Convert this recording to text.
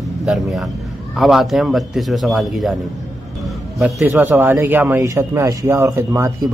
दरमियान। अब आते हैं हम 32वें सवाल की जानिब। 32वां सवाल है, क्या मईशत में अशिया और ख़िदमात की।